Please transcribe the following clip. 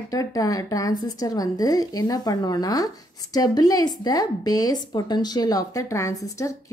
Transistor வந்து என்ன பண்ணோன்னா stabilise the base potential of the transistor.